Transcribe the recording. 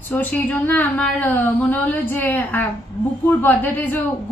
so সেই জন্য আমার মনে হলো যে বুকুর বার্থডেটা is a